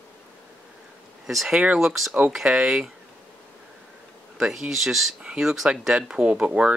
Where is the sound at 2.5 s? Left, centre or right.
Centre.